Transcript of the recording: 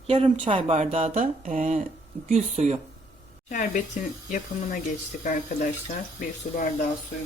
Yarım çay bardağı da gül suyu. Şerbetin yapımına geçtik arkadaşlar. Bir su bardağı suyu.